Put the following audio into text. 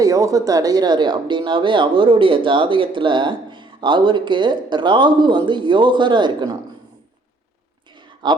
யோகத்தை அடைகிறாரு அப்படின்னாவே அவருடைய ஜாதகத்தில் அவருக்கு ராகு வந்து யோகராக இருக்கணும்.